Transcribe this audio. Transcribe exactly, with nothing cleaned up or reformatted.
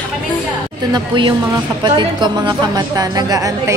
Ito na po yung mga kapatid ko, mga kamata. Nag-aantay.